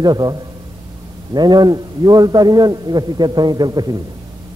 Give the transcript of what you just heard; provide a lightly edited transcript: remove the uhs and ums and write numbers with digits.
져서 내년 6월 달이면 이것이 개통이 될 것입니다.